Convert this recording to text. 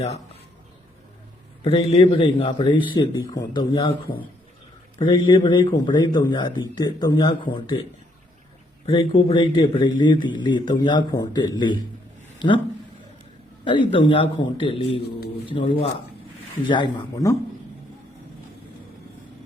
ပရိတ်4ပရိတ်5ပရိတ်8ဒီခွန်3ညခွန်ပရိတ်4ပရိတ်ခွန်ပရိတ်3ညဒီ1 3ညခွန်1ပရိတ်9ပရိတ်1ပရိတ်4ဒီ4 3ညခွန်1 4နော်။အဲ့ဒီ3ညခွန်1 4ကိုကျွန်တော်တို့ကရိုက်မှာပေါ့နော်။